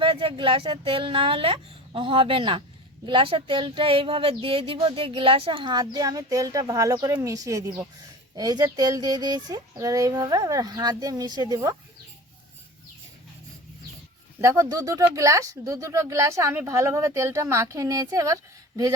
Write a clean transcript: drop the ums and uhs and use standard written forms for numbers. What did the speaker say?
যে গ্লাসে তেল না হলে হবে না। গ্লাসে তেলটা এইভাবে দিয়ে দিব, দিয়ে গ্লাসে হাত দিয়ে আমি তেলটা ভালো করে মিশিয়ে দিব। এই যে তেল দিয়ে দিয়েছি, এবার এইভাবে এবার হাত দিয়ে মিশিয়ে দিব। দেখো দু দুটো গ্লাসে আমি ভালোভাবে তেলটা মাখিয়ে নিয়েছি। এবার ভেজা।